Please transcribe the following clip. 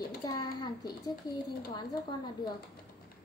Kiểm tra hàng kỹ trước khi thanh toán giúp con là được.